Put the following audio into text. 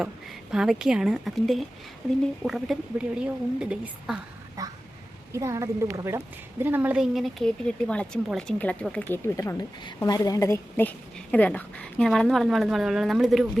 പാവയ്ക്കയാണ്. അതിന്റെ ഉറവിടം ഇവിടെ എവിടെയോ ഉണ്ട് ഗൈസ്. ആ ഇതാണ് അതിന്റെ ഉറവിടം. ഇതിനെ നമ്മളിത് ഇങ്ങനെ കയറ്റി കെട്ടി വളച്ചും പൊളച്ചും കിളച്ചും ഒക്കെ കയറ്റി വിട്ടിട്ടുണ്ട്. അവന്മാർ വേണ്ടതേ ദേ ഇത് കണ്ടോ, ഇങ്ങനെ വളർന്ന് വളർന്ന് വളർന്ന് വളർന്ന് വളർന്ന് നമ്മളിതൊരു.